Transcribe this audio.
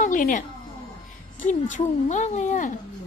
เลยเนี่ย กลิ่นฉุ่งมากเลยอะ